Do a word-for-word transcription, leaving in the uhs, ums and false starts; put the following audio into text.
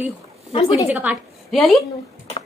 Lips के नीचे का part. Really? No.